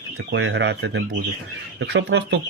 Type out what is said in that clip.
Такої грати не буду. Якщо просто.